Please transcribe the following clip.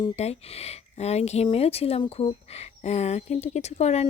আর ঘেমেও ছিলাম খুব, কিন্তু কিছু করার।